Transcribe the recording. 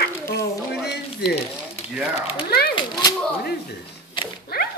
Oh, what is this? Yeah. Mommy. What is this? Mommy.